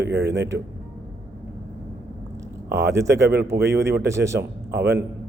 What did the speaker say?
എഴുന്നേറ്റു. ആദ്യത്തെ കവിൾ പുകയൂതി വിട്ട ശേഷം അവൻ